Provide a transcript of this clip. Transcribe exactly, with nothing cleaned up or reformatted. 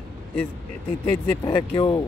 Eu tentei dizer para ela que eu.